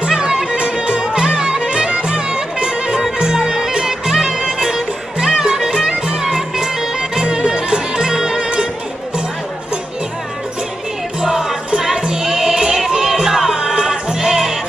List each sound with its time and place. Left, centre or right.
0.0 s music: right
11.1 s music: centre